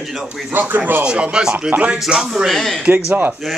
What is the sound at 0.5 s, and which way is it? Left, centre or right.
Speech, right.